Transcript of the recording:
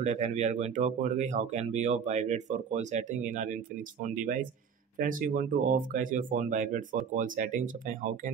Today friend we are going to talk about how can we off vibrate for call setting in our Infinix phone device. Friends, you want to off guys your phone vibrate for call setting. So friend, how can